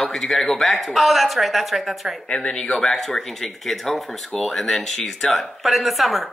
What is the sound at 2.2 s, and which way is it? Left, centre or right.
Speech, centre.